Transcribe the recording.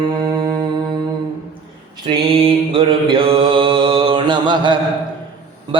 ஸ்ரீ குருப்யோ நமஹ.